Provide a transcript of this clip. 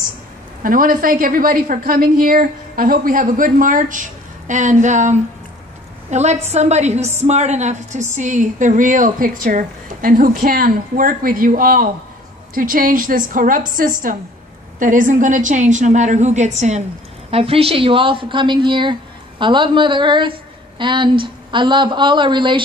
And I want to thank everybody for coming here. I hope we have a good march and elect somebody who's smart enough to see the real picture and who can work with you all to change this corrupt system that isn't going to change no matter who gets in. I appreciate you all for coming here. I love Mother Earth, and I love all our relations.